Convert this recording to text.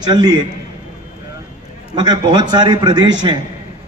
चल लिए, मगर बहुत सारे प्रदेश हैं।